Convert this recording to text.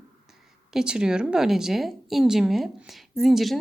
Geçiriyorum. Böylece incimi zincirin